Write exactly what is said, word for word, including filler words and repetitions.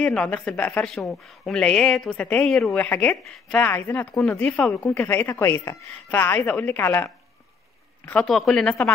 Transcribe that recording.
نقعد نغسل بقى فرش وملايات وستاير وحاجات، فعايزينها تكون نظيفة ويكون كفاءتها كويسة. فعايزه أقول لك على خطوة كل الناس طبعا.